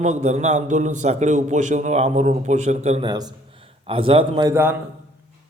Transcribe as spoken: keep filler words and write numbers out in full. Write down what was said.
मग धरणं आंदोलन, साखळी उपोषण व आमरण उपोषण करण्यास आझाद मैदान.